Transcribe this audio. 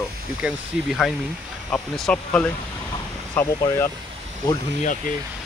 You can see behind me, আপুনি চবফালে চাব পাৰে, ইয়াত বহুত ধুনীয়াকৈ।